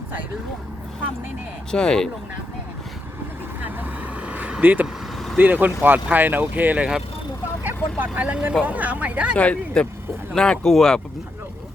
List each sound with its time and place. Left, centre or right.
1.7 s speech: centre
4.3 s a sound: centre
5.4 s speech: right
9.3 s speech: centre